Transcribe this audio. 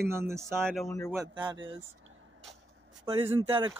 On the side, I wonder what that is. But isn't that a